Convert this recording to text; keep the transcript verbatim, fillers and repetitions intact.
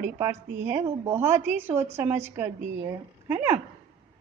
Parts दी है वो बहुत ही सोच समझ कर दी है, है ना।